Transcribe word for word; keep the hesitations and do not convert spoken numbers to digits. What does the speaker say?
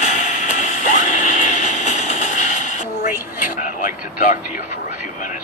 Great. And I'd like to talk to you for a few minutes.